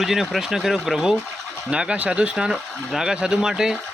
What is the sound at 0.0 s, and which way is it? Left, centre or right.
Speech, centre.